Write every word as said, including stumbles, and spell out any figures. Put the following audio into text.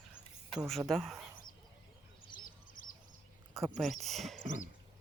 Тоже, да? Капець.